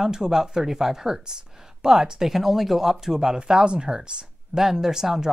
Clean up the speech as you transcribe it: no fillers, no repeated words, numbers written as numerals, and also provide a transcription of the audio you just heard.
To about 35 Hz, but they can only go up to about 1,000 Hz. Then their sound drops.